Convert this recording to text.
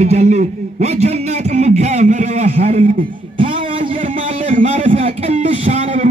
ጃሌ ወጀና ጥሙጋ መረዋ ሐርሊ ታው አየር ማረፊያ ቅልሻ ነብሩ።